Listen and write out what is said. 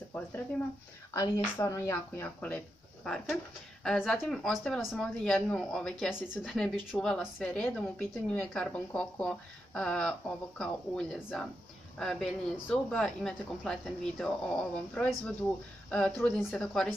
Pozdravimo, ali je stvarno jako, jako lep parfem. Zatim ostavila sam ovde jednu kesicu da ne bi čuvala sve redom. U pitanju je Carbon Coco, ovo kao ulje za beljenje zuba. Imate kompletan video o ovom proizvodu. Trudim se da koristim